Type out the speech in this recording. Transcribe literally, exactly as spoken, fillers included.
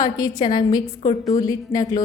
ಹಾಕಿ ಚೆನ್ನಾಗಿ ಮಿಕ್ಸ್ ಕೊಟ್ಟು ಲಿಡ್ನ ಕ್ಲೋಸ್.